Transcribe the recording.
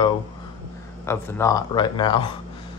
Of the knot right now.